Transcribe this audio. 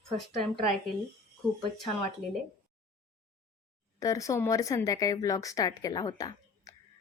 First time try केली, खूपच छान वाटलेले. तर सोमवारी संध्याकाळी ब्लॉग स्टार्ट केला होता.